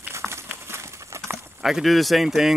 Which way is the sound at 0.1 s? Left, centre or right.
Right.